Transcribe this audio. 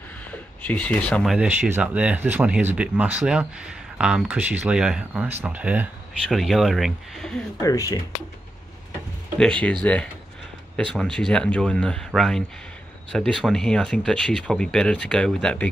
She's here somewhere. There she is up there. This one here's a bit musclier, because she's Leo. Oh, that's not her. She's got a yellow ring. Where is she? There she is there. This one, she's out enjoying the rain. So this one here, I think that she's probably better to go with that big